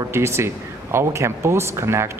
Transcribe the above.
DC, or we can both connect.